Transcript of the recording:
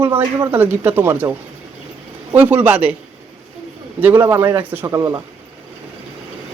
ফুল বানাইতে পারো তাহলে গিফটটা তোমার, যাও। ওই ফুল বাদে যেগুলো বানাই রাখছে সকালবেলা।